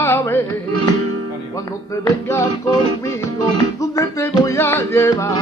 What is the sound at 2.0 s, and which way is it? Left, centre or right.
Music, centre.